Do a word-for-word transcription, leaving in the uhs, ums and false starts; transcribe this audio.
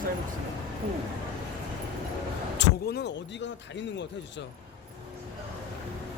쌀국수. 저거는 어디 가나 다 있는 것 같아, 진짜.